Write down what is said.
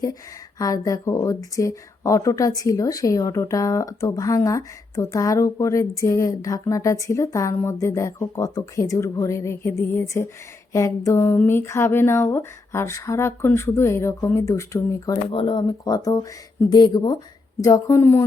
আর দেখো ওর যে অটোটা ছিল সেই অটোটা তো ভাঙা, তো তার উপরে যে ঢাকনাটা ছিল তার মধ্যে দেখো কত খেজুর ভরে রেখে দিয়েছে। একদমই খাবে না ও, আর সারাক্ষণ শুধু এরকমই দুষ্টুমি করে। বলো আমি কত দেখব, যখন মন।